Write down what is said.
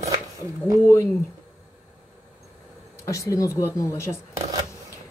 Огонь! Аж слюну сглотнула. Сейчас.